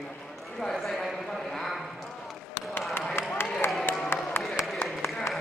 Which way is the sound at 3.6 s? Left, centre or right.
Left.